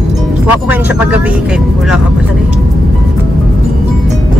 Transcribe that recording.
Wa ko kayo siya paggabi kay wala ka pa sa.